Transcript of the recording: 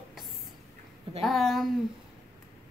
Okay.